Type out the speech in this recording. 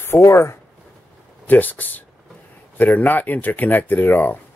Four discs that are not interconnected at all.